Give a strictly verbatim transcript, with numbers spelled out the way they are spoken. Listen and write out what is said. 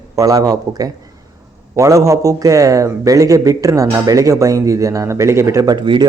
ಒಳಗೆ ಹೋಪಕ್ಕೆ. ಒಳಗೆ ಹೋಪಕ್ಕೆ ಬೆಳಿಗ್ಗೆ ಬಿಟ್ಟರು ನನ್ನ, ಬೆಳಿಗ್ಗೆ ಬಂದಿದ್ದೆ ನಾನು, ಬೆಳಿಗ್ಗೆ ಬಿಟ್ಟರೆ, ಬಟ್ ವೀಡಿಯೋ.